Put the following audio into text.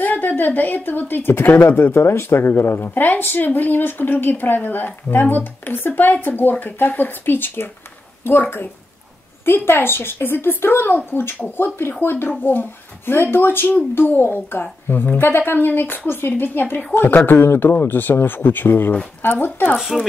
Да, это вот эти. Это когда-то, это раньше так играли? Раньше были немножко другие правила. Там вот высыпается горкой, как вот спички, горкой. Ты тащишь. Если ты стронул кучку, ход переходит к другому. Но это очень долго. Угу. Когда ко мне на экскурсию ребятня приходит... А как ее не тронуть, если они в куче лежат? А вот так вот.